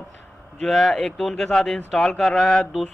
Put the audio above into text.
जो है एक तो उनके साथ इंस्टॉल कर रहा है, दूसरा।